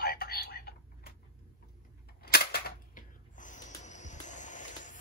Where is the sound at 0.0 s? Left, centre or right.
Left.